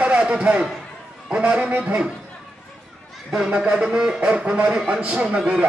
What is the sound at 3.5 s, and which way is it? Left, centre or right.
Speech, right.